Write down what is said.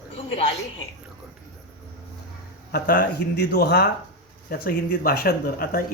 घुंघराले हैं. आता हिंदी दोहा, त्याचं हिंदीत भाषांतर. आता.